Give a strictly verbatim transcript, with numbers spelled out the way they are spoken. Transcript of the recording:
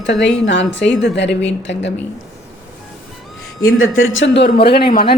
நான் செய்து தருவேன் தங்கமே. இந்த திருச்செந்தூர் முருகனை மன.